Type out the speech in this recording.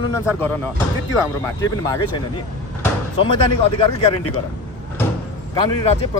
अनुसार गर न, त्यति हो हाम्रो माग, केही पनि मागै छैन नि। संवैधानिक अधिकारको ग्यारेन्टी गर, कानुनी राज्य।